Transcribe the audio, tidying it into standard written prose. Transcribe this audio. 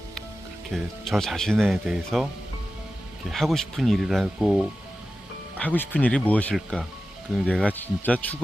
그렇게 저 자신에 대해서 이렇게 하고 싶은 일이라고 하고 싶은 일이 무엇일까? 그 내가 진짜 추구.